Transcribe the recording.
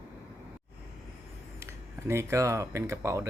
อันนี้ก็เป็นกระเป๋า